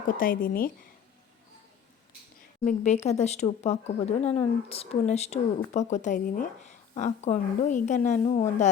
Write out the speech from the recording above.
ಹಾಕೋತಾ ಇದ್ದೀನಿ. ನಿಮಗೆ ಬೇಕಾದಷ್ಟು ಉಪ್ಪು ಹಾಕ್ಕೋಬೋದು. ನಾನು ಒಂದು ಸ್ಪೂನಷ್ಟು ಉಪ್ಪು ಹಾಕ್ಕೋತಾ ಇದ್ದೀನಿ. ಹಾಕ್ಕೊಂಡು ಈಗ ನಾನು ಒಂದು.